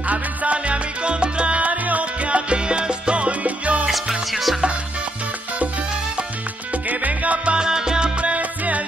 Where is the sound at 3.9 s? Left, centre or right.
Centre.